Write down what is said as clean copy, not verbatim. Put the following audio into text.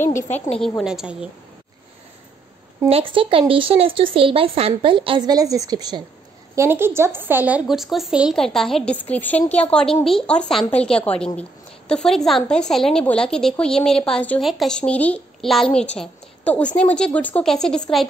Defect नहीं होना चाहिए। नेक्स्ट है condition as to sale by sample as well as description, यानी कि जब सेलर गुड्स को सेल करता है डिस्क्रिप्शन के अकॉर्डिंग भी और सैम्पल के अकॉर्डिंग भी। तो for example seller ने बोला कि देखो ये मेरे पास जो है कश्मीरी लाल मिर्च है, तो उसने मुझे गुड्स को कैसे डिस्क्राइब